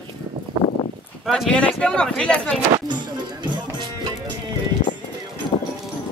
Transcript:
Chile.